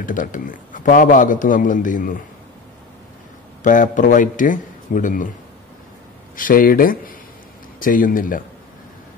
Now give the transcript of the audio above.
തട്ടുന്നത്. അപ്പോൾ ആ ഭാഗത്ത് നമ്മൾ എന്ത് ചെയ്യുന്നു? പേപ്പർ വൈറ്റ് വിടുന്നു, ഷെയ്ഡ് ചെയ്യുന്നില്ല.